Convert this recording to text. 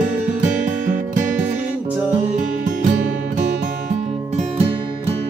天際。